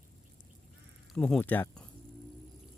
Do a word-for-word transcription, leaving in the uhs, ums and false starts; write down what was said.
บ่ฮู้จัก